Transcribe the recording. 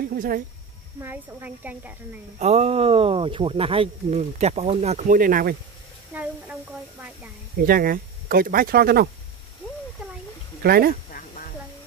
ក្មួយស្រី ម៉ៅសុវណ្ណចាញ់ករណា។ អូឈ្មោះណាស់ហើយផ្ទះប្អូនក្មួយនៅណាវិញ? នៅម្ដុំកយត្បែកដែរ។ អញ្ចឹងហ៎កយត្បែកឆ្លងទៅនោះ នេះកន្លែង កន្លែងណា? ផ្លូវ។